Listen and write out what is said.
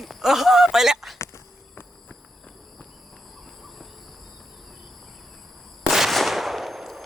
โอ้โหไปแล้ว